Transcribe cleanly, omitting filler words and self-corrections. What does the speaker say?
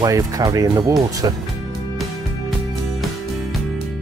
Way of carrying the water.